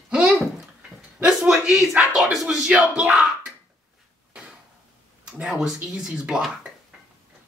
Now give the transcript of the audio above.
This was Easy. I thought this was your block. Now it's Eazy's block.